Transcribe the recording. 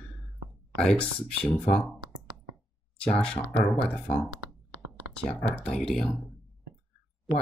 X 平方加上2y 的方减2等于0。